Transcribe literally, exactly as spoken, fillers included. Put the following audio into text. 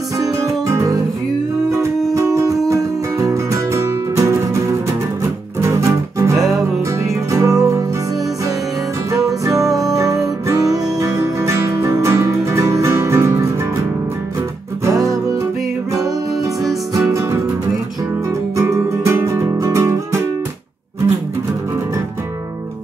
Still love you. There would be roses in those old rooms. There would be roses to be true.